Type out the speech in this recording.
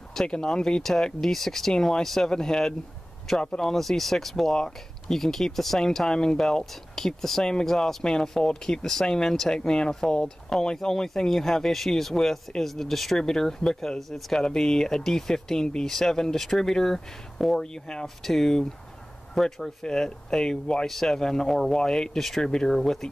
Take a non-VTEC D16Y7 head, drop it on a Z6 block. You can keep the same timing belt, keep the same exhaust manifold, keep the same intake manifold. Only thing you have issues with is the distributor, because it's got to be a D15B7 distributor, or you have to retrofit a Y7 or Y8 distributor with the